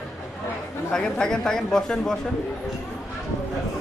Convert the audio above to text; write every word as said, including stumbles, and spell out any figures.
থাকেন থাকেন থাকেন, বসেন বসেন।